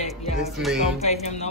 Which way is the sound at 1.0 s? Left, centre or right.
Left.